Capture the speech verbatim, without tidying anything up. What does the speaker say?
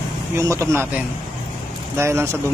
Yung motor natin. Dahil lang sa dumi.